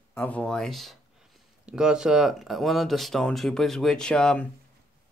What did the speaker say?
Otherwise, got one of the Stormtroopers, which.